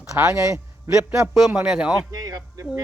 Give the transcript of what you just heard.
ขาใหญ่เล็บเนี่ยเปิ้มทางเนี่ยแถว เล็บใหญ่ครับเล็บ